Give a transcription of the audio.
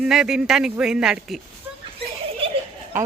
చిన్నగా తినటానికి పోయింది ఆడికి.